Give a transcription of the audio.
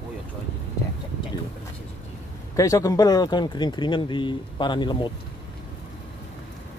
Oh ya cek cek cek. Gak iso gembel kan gering-geringan di parani lemut.